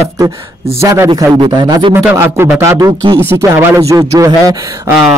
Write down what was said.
ज्यादा दिखाई देता है। नाज़रीन मोहतरम, आपको बता दूं कि इसी के हवाले जो है।